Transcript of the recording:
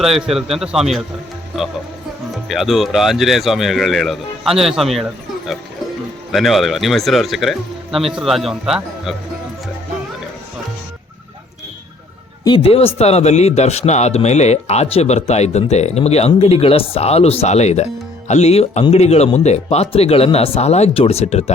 ಸೇರುತ್ತೆ ಅಂತ ಸ್ವಾಮಿ ಹೇಳ್ತಾರೆ. ಓಹೋ, ಓಕೆ, ಅದು ಆಂಜನೇಯ ಸ್ವಾಮಿಗಳು ಹೇಳೋದು. ಆಂಜನೇಯ ಸ್ವಾಮಿ ಹೇಳೋದು. ಓಕೆ, ಧನ್ಯವಾದಗಳು. ನಿಮ್ಮ ಹೆಸರು ಅರ್ಚಕರೇ? ನಮ್ಮ ಹೆಸರು ರಾಜು ಅಂತ. ಓಕೆ, ಸರಿ, ಧನ್ಯವಾದ. ಈ ದೇವಸ್ಥಾನದಲ್ಲಿ ದರ್ಶನ ಆದಮೇಲೆ ಆಚೆ ಬರ್ತಾ ಇದ್ದಂತೆ ನಿಮಗೆ ಅಂಗಡಿಗಳ ಸಾಲು ಸಾಲ ಇದೆ. ಅಲ್ಲಿ ಅಂಗಡಿಗಳ ಮುಂದೆ ಪಾತ್ರೆಗಳನ್ನ ಸಾಲಾಗಿ ಜೋಡಿಸಿಟ್ಟಿರ್ತಾರೆ.